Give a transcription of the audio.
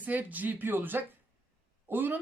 Hep GP olacak. Oyunun